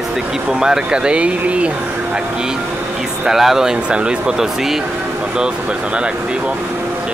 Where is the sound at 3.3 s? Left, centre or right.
Centre.